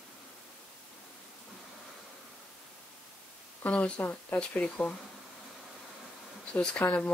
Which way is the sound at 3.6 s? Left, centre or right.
Left.